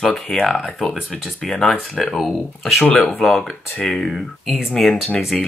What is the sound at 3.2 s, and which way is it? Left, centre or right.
Speech, centre.